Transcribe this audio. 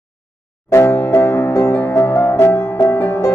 (no speech)